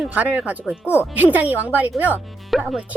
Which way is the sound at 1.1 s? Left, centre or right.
Right.